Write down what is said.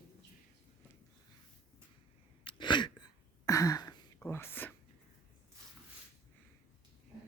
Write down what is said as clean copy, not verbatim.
Клас.